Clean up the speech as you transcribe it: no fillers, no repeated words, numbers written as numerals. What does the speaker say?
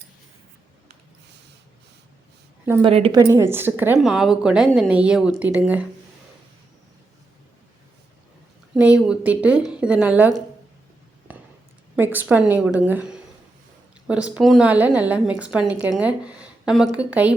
நம்ம ரெடி பண்ணி வச்சுருக்கிற மாவு கூட இந்த நெய்யை ஊற்றிடுங்க. நெய் ஊற்றிட்டு இதை நல்லா மிக்ஸ் பண்ணி விடுங்க. ஒரு ஸ்பூனால் நல்லா மிக்ஸ் பண்ணிக்கோங்க. நமக்கு கை